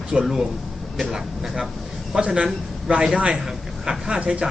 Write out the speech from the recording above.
ส่วนรวมเป็นหลักนะครับ เพราะฉะนั้นรายได้หักค่าใช้จ่าย